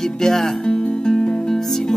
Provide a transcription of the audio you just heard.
Тебя. Всего.